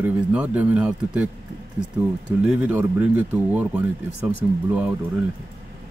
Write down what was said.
If it's not, then we have to take this to leave it or bring it to work on it if something blow out or anything.